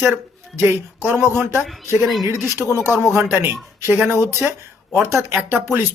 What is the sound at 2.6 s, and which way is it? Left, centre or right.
Speech, right.